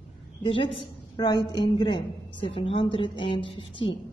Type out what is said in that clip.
Digits write in gram 715.